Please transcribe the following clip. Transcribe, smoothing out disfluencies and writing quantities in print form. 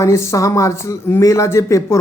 आणि 6 मार्च मेला जे पेपर.